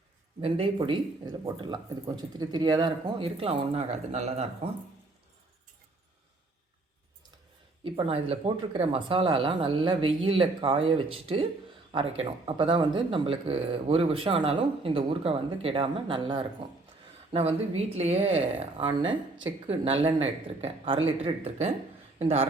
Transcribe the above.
வெந்தய பொடி இதில் போட்டுடலாம். இது கொஞ்சம் திரி திரியாக தான் இருக்கும், இருக்கலாம், ஒன்றும் ஆகாது, நல்லா தான் இருக்கும். இப்போ நான் இதில் போட்டிருக்கிற மசாலாலாம் நல்லா வெயிலில் காய வச்சுட்டு அரைக்கணும். அப்போ தான் வந்து நம்மளுக்கு ஒரு வருஷம் ஆனாலும் இந்த ஊறுகாய் வந்து கெடாமல் நல்லாயிருக்கும். நான் வந்து வீட்டிலையே ஆடின செக்கு நல்லெண்ணெய் எடுத்திருக்கேன். 1/2 லிட்டர் எடுத்திருக்கேன். இந்த 1/2